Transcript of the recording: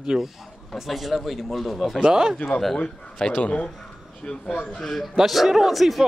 Eu. Asta e de la voi, din Moldova. Da? De la voi. Faitonul. Și el face... Dar și roți îi.